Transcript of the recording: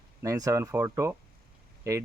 9742 8.